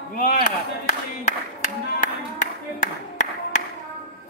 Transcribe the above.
वाह यार। 17, 9, 15.